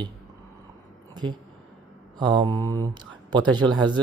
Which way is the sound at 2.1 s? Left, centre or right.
Centre.